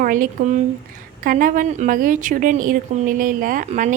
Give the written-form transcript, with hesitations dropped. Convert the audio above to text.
அலைக்கும். கணவன் மகிழ்ச்சியுடன் இருக்கும் நிலையில்.